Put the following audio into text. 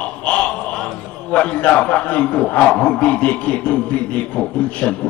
हम भी देखे तुम भी देखो गुलशन।